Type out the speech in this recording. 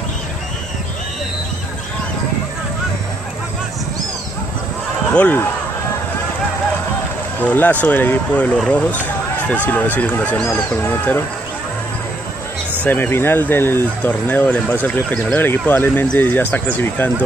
Gol. Golazo del equipo de los rojos. Este sí lo decir Fundación Malo por el mundo entero. Semifinal del torneo del Embalse del Río Cañaveralejo. El equipo de Alex Méndez ya está clasificando.